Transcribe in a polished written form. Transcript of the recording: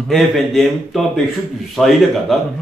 Efendim, ta Beşikdüzü sahile kadar.